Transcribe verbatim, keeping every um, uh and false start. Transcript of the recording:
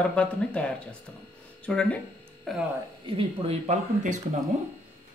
షర్బత్ని తయారు చేస్తున్నాం. చూడండి, ఇది ఇప్పుడు ఈ పల్పుని తీసుకున్నాము.